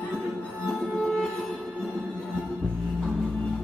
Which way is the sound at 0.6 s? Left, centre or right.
Centre.